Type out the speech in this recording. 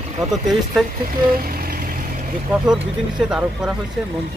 গত 23 তারিখ থেকে যে কঠোর বিধিনিষেধ আরোপ করা হয়েছে।